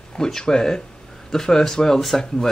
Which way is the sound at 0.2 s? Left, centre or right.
Centre.